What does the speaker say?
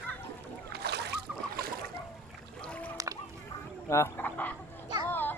Ah.